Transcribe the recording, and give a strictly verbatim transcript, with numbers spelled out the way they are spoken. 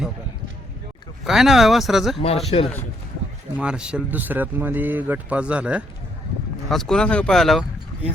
काय नाव आहे वासराचं? Marshal. Marshal दुसऱ्यात मध्ये गटपास झालाय. आज कोणा संग पळाला हो?